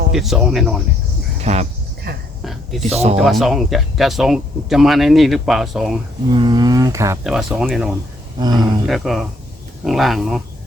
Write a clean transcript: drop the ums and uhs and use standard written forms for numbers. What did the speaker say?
ติดสองแน่นอนเลย ครับ ค่ะ ติดสอง ติดสอง แต่ว่าสองจะสองจะมาในนี่หรือเปล่าสอง อืมครับ แต่ว่าสองแน่นอน อืม แล้วก็ข้างล่างเนาะ